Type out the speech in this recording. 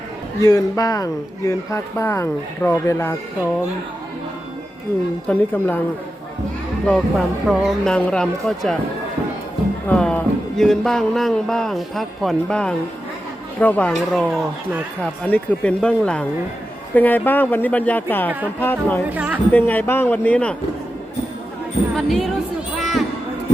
ยืนบ้าง ยืนพักบ้าง รอเวลาพร้อม ตอนนี้กำลัง รอความพร้อมนางรำก็จะ ยืนบ้างนั่งบ้าง พักผ่อนบ้าง ระหว่างรอนะครับ อันนี้คือเป็นเบื้องหลัง เป็นไงบ้างวันนี้บรรยากาศสัมภาษณ์หน่อย เป็นไงบ้างวันนี้น่ะ วันนี้รู้สึกว่า